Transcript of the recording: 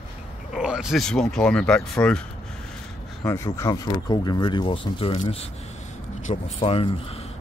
Alright, so this is what I'm climbing back through. I don't feel comfortable recording really whilst I'm doing this. I dropped my phone.